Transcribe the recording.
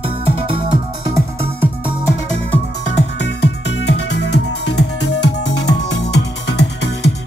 (no speech)